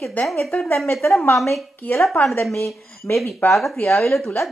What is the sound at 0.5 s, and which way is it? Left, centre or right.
Speech, left.